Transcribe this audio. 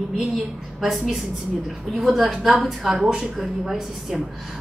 Не менее 8 сантиметров. У него должна быть хорошая корневая система.